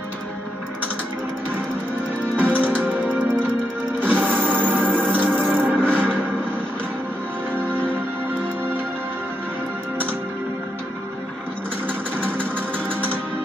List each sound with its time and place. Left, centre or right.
2.3 s music: right
4.0 s music: right
12.2 s music: right